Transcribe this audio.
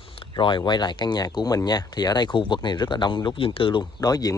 Rồi quay lại căn nhà của mình nha. Thì ở đây khu vực này rất là đông đúc dân cư luôn. Đối diện.